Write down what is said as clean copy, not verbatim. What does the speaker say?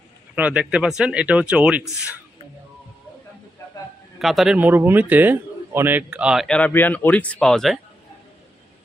আপনারা দেখতে পাচ্ছেন এটা হচ্ছে ওরিক্স। কাতারের মরুভূমিতে অনেক অ্যারাবিয়ান ওরিক্স পাওয়া যায়।